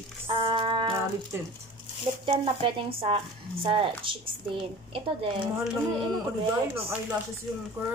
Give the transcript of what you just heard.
Na lip tint. Lip tint na pwedeng sa cheeks din. Ito din. Mahal ng Ano to, ano dahil ng eyelashes yung curl.